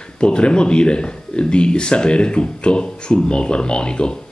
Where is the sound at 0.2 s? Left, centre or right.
Left.